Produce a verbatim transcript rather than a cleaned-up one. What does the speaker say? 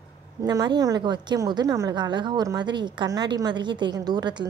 இந்த மாதிரி நம்மளுக்கு வைக்கும் போது நம்மளுக்கு அழகாக ஒரு மாதிரி கண்ணாடி மாதிரியே தெரியும் தூரத்தில்.